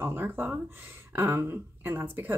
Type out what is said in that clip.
Ulnar claw, and that's because